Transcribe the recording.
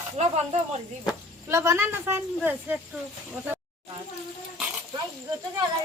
লবণ তো মরি দিব। লবণ আনো ফাইন রয়েছে একটু।